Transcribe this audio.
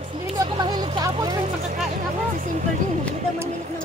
Hindi ako mahilig sa apoy, pero makakain ako. Si Simple din, hindi daw mahilig ng